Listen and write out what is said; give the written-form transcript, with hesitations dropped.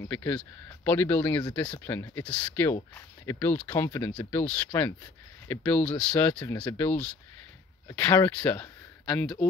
Because bodybuilding is a discipline, it's a skill, it builds confidence, it builds strength, it builds assertiveness, it builds a character, and all.